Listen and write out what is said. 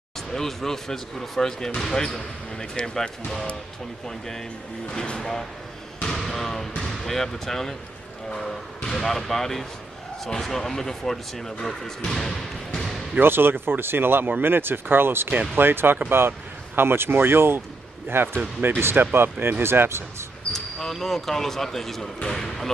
It was real physical the first game we played them. When they came back from a 20-point game, we were beaten by. They have the talent, a lot of bodies. So I'm looking forward to seeing a real physical game. You're also looking forward to seeing a lot more minutes if Carlos can't play. Talk about how much more you'll have to maybe step up in his absence. Knowing Carlos, I think he's going to play. I know.